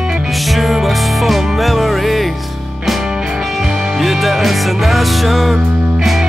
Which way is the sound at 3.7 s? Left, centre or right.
Centre.